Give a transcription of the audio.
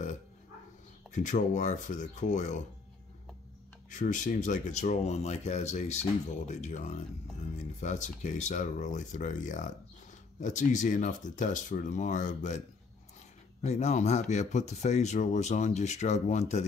The control wire for the coil sure seems like it's rolling like has AC voltage on it. I mean, if that's the case, that'll really throw you out. That's easy enough to test for tomorrow, but right now I'm happy I put the phase rollers on, just drug one to the